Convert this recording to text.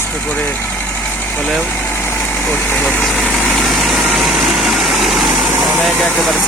কষ্ট করে হলেও করতে হচ্ছে। অনেক একেবারে।